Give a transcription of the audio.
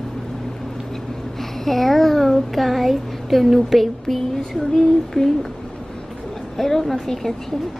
Hello guys, the new baby is sleeping. I don't know if you can see me.